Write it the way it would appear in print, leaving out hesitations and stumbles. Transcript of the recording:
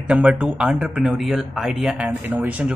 Number 2, entrepreneurial idea and innovation, जो।